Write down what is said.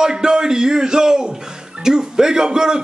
Like 90 years old! Do you think I'm gonna